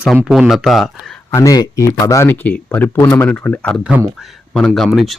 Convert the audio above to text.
సంపూర్ణత అనే ఈ పదానికి పరిపూర్ణమైనటువంటి అర్థము మనం గమనించిన.